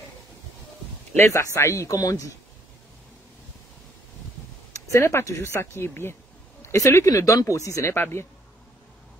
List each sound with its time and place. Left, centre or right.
1.1 s speech: left
4.7 s speech: left
7.1 s speech: left
7.9 s speech: left